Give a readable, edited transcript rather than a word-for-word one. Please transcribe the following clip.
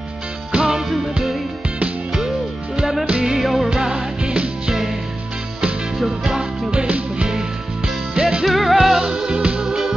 Come to me, baby. Let me be your rocking chair. Just rock me away from here. Let you roll.